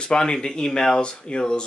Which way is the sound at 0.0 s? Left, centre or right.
Left.